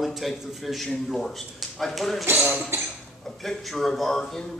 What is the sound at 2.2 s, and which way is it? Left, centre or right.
Speech, right.